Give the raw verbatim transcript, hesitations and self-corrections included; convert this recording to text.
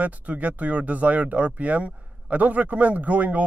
To get to your desired R P M. I don't recommend going over.